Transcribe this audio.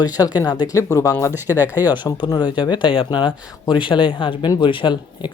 বরিশালকে না দেখলে পুরো বাংলাদেশকে দেখাই অসম্পূর্ণ রয়ে যাবে। তাই আপনারা বরিশালে আসবেন, বরিশাল।